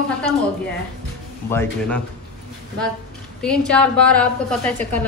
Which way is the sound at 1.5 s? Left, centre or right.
Centre.